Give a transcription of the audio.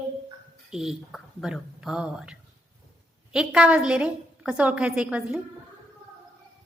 एक, बरोबर. एक का वाजले रे? कसं ओळखायचं एक वाजले?